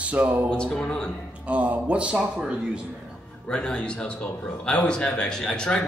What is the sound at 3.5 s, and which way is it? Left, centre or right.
Speech, centre.